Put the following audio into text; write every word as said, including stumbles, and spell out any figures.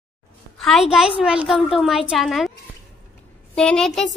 Hi guys, welcome to my channel. నేనైతే.